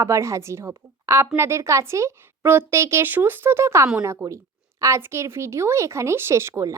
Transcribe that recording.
আবার হাজির হব। আপনাদের কাছে প্রত্যেকের সুস্থতা কামনা করি। আজকের ভিডিও এখানেই শেষ করলাম।